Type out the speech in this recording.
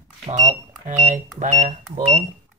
1, 2, 3, 4.